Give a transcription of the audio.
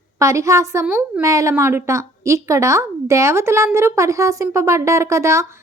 పరిహాసము మేళమాడుట. ఇక్కడ దేవతలందరూ పరిహాసింపబడ్డారు కదా.